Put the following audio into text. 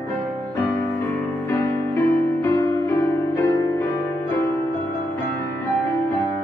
(no speech)